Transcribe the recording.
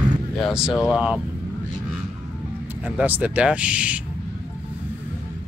Yeah, so and that's the dash.